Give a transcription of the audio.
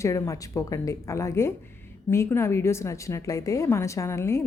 చేయడం మర్చిపోకండి. అలాగే మీకు నా వీడియోస్ నచ్చినట్లయితే మన ఛానల్ని